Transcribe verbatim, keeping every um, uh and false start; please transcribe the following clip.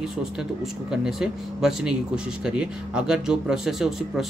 सोचते हैं तो उसको करने से बचने की कोशिश करिए। अगर जो प्रोसेस है उसी प्रोसेस।